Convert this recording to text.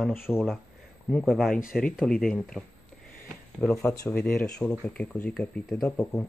Mano sola, comunque va inserito lì dentro. Ve lo faccio vedere solo perché così capite. Dopo con